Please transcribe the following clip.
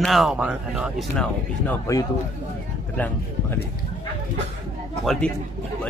Now, ano, is now for you to tendang balik. Politik.